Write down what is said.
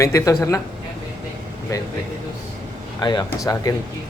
20 to, sir, na? 20. Ay, okay. Sa akin.